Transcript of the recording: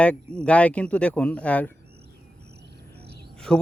গায়ে কিন্তু দেখুন সবুজ।